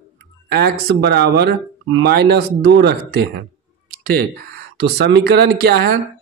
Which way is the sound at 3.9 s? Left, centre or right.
Right.